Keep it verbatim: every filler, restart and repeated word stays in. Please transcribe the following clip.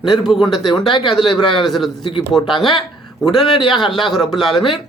நெருப்பு குண்டத்தை உண்டாக்கி அதில் இப்ராஹிம் அலைஹிஸ்ஸலாத்தை தூக்கி போட்டாங்க. உடனடியாக அல்லாஹ் ரபுல் ஆலமீன்.